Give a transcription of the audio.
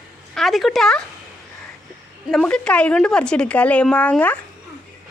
ആദിക്കുട്ടാ, നമുക്ക് കൈ കൊണ്ട് പറിച്ചെടുക്കാം അല്ലേ മാങ്ങ?